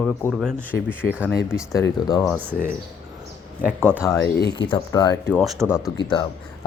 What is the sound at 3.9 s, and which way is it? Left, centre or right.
Speech, centre.